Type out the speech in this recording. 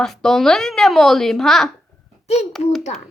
Bastonlu nine mi olayım ha? Git buradan.